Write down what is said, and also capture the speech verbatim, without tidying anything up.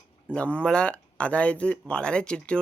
നമ്മളെ അതായത് വളരെ ചിട്ട.